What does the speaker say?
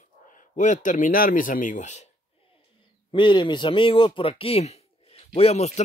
Voy a terminar, mis amigos. Miren, mis amigos, por aquí voy a mostrar.